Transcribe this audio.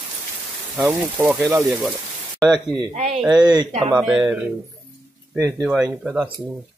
Vamos colocar ele ali agora. Olha aqui. Eita, Mabelle. Perdeu aí um pedacinho.